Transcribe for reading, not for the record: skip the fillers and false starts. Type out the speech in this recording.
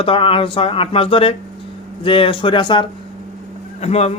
6-8 মাস ধরে যে স্বৈরাচার।